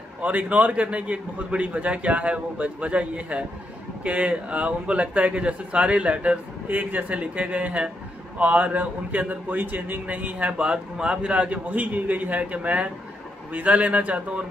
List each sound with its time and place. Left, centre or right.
0.2 s a man's voice: right